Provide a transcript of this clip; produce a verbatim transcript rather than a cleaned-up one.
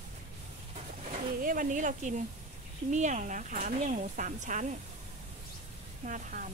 โอเควันนี้เรากิน เมี่ยงนะคะ เมี่ยงหมูสามชั้น น่าทาน